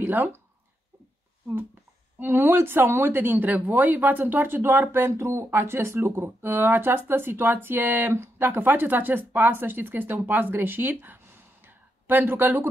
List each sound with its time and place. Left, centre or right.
0.0 s speech: right
2.1 s speech: right